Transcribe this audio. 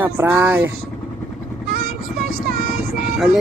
Na praia. Olha.